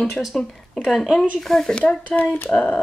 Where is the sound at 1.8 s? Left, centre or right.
Left.